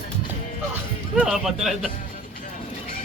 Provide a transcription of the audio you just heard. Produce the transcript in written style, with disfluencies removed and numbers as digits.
మధ్యలో.